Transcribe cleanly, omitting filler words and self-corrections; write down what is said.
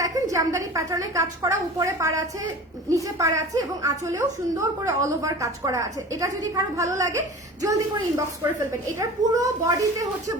দেখেন, জামদানি প্যাটার্নে কাজ করা, উপরে পাড় আছে, নিচে পাড় আছে এবং আঁচলেও সুন্দর করে অল ওভার কাজ করা আছে। এটা যদি কারো ভালো লাগে, জলদি করে ইনবক্স করে ফেলবেন। এটার পুরো বডিতে হচ্ছে।